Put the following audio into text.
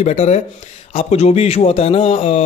Better है। आपको जो भी इशू आता है ना।